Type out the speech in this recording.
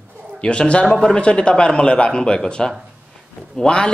यो संसारमा परमेश्वरले तपाईँ मलाई राख्नुभएको छ। उहाँले।